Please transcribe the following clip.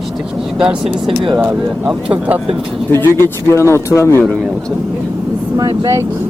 İşte çocuklar seni seviyor abi. Abi çok tatlı bir çocuk. Çocuğu geçip yanına oturamıyorum ya. Otur. It's my bag.